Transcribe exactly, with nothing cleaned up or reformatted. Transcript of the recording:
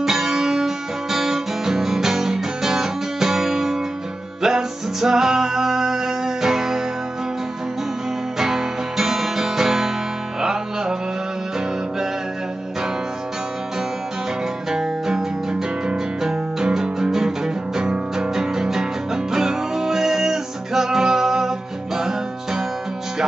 That's the time I love her best. And blue is the color of my sky.